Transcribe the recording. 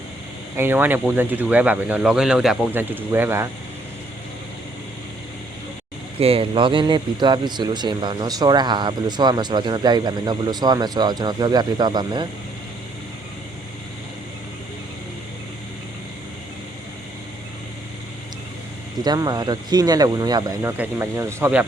အဲ့တော့ကနေပုံစံတူတူပဲပါပဲနော်။ Login လုပ်တဲ့ပုံစံတူတူပဲပါ။ကဲ login လေးပြီးသွားပြီဆိုလို့ရှိရင်ပါနော်ဆော့ရဟာဘယ်လိုဆော့ရမလဲဆိုတော့ကျွန်တော်ပြပြပါမယ်နော်ဘယ်လိုဆော့ရမလဲဆိုတော့ကျွန်တော်ပြောပြပေးသွားပါမယ်ဒီတန်းမှာတော့ key နဲ့လည်းဝင်လို့ရပါတယ်နော်ကဲဒီမှာကျွန်တော်ဆော့ပြ။